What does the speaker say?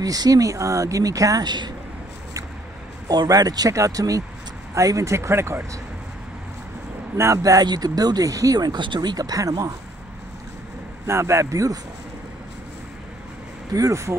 If you see me, give me cash or write a check out to me. I even take credit cards. Not bad. You could build it here in Costa Rica, Panama. Not bad. Beautiful. Beautiful.